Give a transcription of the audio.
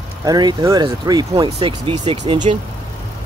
Underneath the hood has a 3.6 V6 engine.